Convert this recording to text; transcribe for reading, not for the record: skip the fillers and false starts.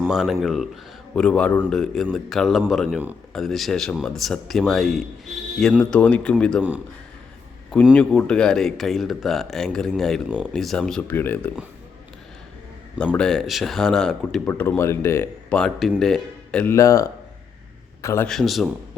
സമ്മാനങ്ങൾ ഒരുപാടുണ്ട് എന്ന് കള്ളം പറഞ്ഞും അതിനുശേഷം അത് സത്യമായി എന്ന് തോന്നിക്കും വിധം കുഞ്ഞു കൂട്ടുകാരെ കയ്യിലെടുത്ത ആങ്കറിംഗ് ആയിരുന്നു നിസാം സുപ്പിയുടേത്. നമ്മുടെ ഷഹാന കുട്ടിപ്പട്ടറുമാലിന്റെ പാട്ടിന്റെ എല്ലാ കളക്ഷൻസും.